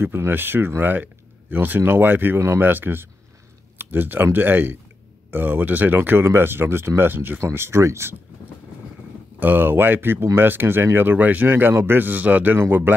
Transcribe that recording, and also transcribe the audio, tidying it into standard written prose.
People in there shooting, right? You don't see no white people, no Mexicans. Hey, what they say, don't kill the messenger. I'm just a messenger from the streets. White people, Mexicans, any other race, you ain't got no business dealing with black.